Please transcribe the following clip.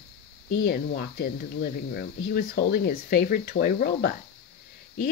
Ian walked into the living room. He was holding his favorite toy robot.